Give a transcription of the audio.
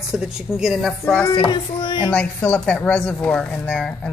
So that you can get enough frosting and like fill up that reservoir in there.